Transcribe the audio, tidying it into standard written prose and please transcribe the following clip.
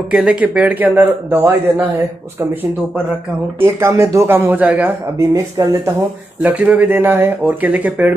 केले के पेड़ के अंदर दवाई देना है, उसका मशीन तो ऊपर रखा हूँ। एक काम में दो काम हो जाएगा। अभी मिक्स कर लेता हूँ, लकड़ी में भी देना है और केले के पेड़।